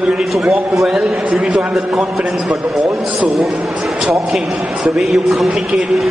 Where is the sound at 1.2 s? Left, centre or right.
Right.